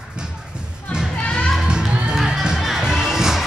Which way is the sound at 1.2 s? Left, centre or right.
Centre.